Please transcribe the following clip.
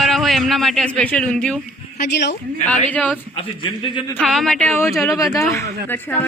હોય એમના માટે સ્પેશિયલ ઊંધિયું. હજી લઉં. આવી જાઓ, ખાવા માટે આવો. ચલો બધા. કચ્છ.